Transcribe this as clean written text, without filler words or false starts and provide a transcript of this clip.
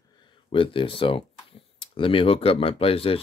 with this. So let me hook up my PlayStation.